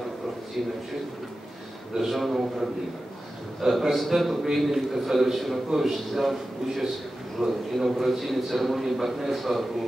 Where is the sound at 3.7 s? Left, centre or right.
Centre.